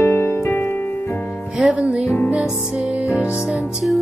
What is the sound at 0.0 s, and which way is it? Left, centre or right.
Music, left.